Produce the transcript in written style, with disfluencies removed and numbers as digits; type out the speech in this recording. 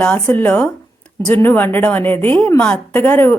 గ్లాసుల్లో జున్ను వండడం అనేది మా అత్తగారు.